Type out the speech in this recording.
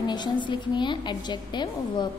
Definitions लिखनी है adjective और वर्ब।